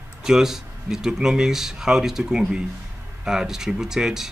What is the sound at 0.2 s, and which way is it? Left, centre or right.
Speech, centre.